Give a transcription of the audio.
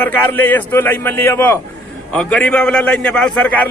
सरकारले यस्तोलाई मैले अब गरिबहरूलाई नेपाल सरकार।